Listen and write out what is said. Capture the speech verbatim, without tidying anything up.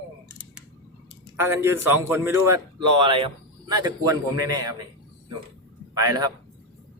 พากันยืนสองคนไม่รู้ว่ารออะไรครับ น่าจะกวนผมแน่ๆครับนี่นู่นไปแล้วครับ